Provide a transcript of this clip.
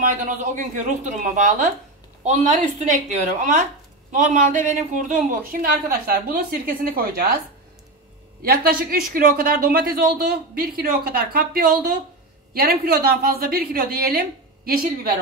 Maydanozu o günkü ruh duruma bağlı. Onları üstüne ekliyorum ama normalde benim kurduğum bu. Şimdi arkadaşlar bunun sirkesini koyacağız. Yaklaşık 3 kilo kadar domates oldu. 1 kilo kadar kapya oldu. Yarım kilodan fazla 1 kilo diyelim yeşil biber.